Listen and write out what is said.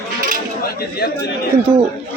কিন্তু।